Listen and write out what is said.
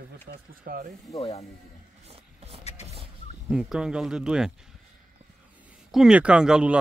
Vârsta a spus că are? 2 ani de zile. Un kangal de 2 ani. Cum e kangalul?